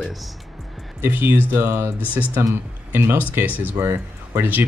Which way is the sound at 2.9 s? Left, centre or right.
Right.